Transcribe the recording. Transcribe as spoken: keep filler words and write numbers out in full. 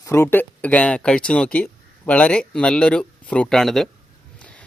Fruit കഴിച്ചു നോക്കി. വളരെ നല്ലൊരു ഫ്രൂട്ടാണിത്.